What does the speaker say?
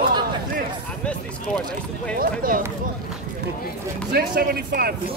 I missed these courts. I used to play here 10 years ago. 675.